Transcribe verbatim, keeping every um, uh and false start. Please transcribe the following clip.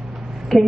Can